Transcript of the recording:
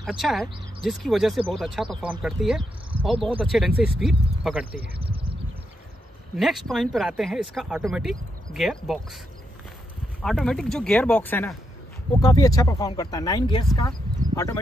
अच्छा है, जिसकी वजह से बहुत अच्छा परफॉर्म करती है और बहुत अच्छे ढंग से स्पीड पकड़ती है। नेक्स्ट पॉइंट पर आते हैं इसका automatic gear box. Automatic जो गियर बॉक्स है ना, वो काफ़ी अच्छा परफॉर्म करता है। 9 गियर्स का ऑटोमेटिक।